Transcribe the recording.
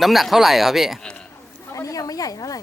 น้ำหนักเท่าไหร่ครับพี่ อันนี้ยังไม่ใหญ่เท่าไหร่